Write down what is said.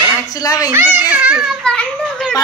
ஆக்சுவலாக இன்றைக்கே.